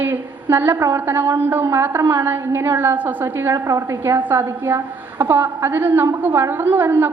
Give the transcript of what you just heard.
നല്ല പ്രവർത്തനം കൊണ്ട് മാത്രമാണ് ഇങ്ങനെയുള്ള സൊസൈറ്റികൾ പ്രവർത്തിക്കാൻ സാധിക്കുക. അപ്പോൾ അതിൽ നമുക്ക് വളർന്നു വരുന്ന